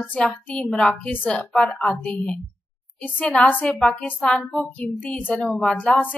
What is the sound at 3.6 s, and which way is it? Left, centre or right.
Speech, centre.